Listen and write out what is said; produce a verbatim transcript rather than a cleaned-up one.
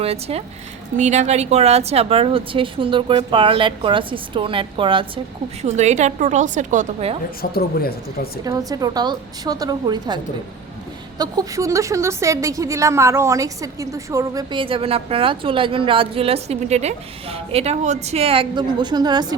রয়েছে, মিনাকারি করা আছে, আবার হচ্ছে সুন্দর করে পার্ল অ্যাড করা আছে, স্টোন অ্যাড করা আছে, খুব সুন্দর। এটা টোটাল সেট কত ভাইয়া? সতেরো ভরি আছে টোটাল সেট। এটা হচ্ছে টোটাল সতেরো ভরি থাকবে। তো খুব সুন্দর সুন্দর সেট দেখিয়ে দিলাম, আরও অনেক সেট কিন্তু শোরুমে পেয়ে যাবেন আপনারা। চলে আসবেন রাজ জুয়েলার্স লিমিটেডে। এটা হচ্ছে একদম বসুন্ধরা।